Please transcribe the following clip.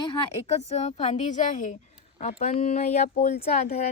हा एकच फांदी जी आहे आपण या पोलचा आधार.